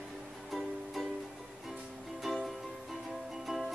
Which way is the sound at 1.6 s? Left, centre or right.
Centre.